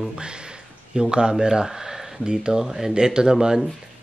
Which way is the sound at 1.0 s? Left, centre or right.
Right.